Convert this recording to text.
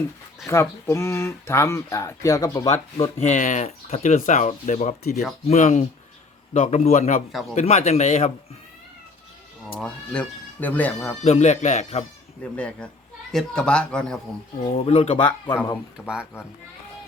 ครับผมถามเกี่ยวกับประวัติรถแห่ทัดเจริญซาวด์ได้บ่ครับที่เด็ด ครับ เมืองดอกลำดวนครับ ครับผม เป็นมาจากไหนครับ อ๋อเริ่มแรกนะครับ เริ่มแรกๆครับ เริ่มแรกครับเฮ็ดกระบะก่อนครับผม โอ้เป็นรถกระบะก่อน ครับ ครับ ผมกระบะก่อน